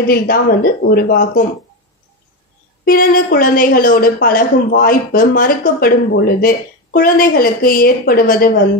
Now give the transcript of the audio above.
தான் வந்து உருவாகும். பிறந்த குழந்தைகளோடு பழகும் வாய்ப்பு மறுக்கப்படும் பொழுது குழந்தைகளுக்கு ஏற்படுவது வந்து.